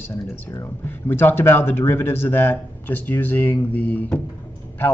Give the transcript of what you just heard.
Centered at 0. And we talked about the derivatives of that just using the power.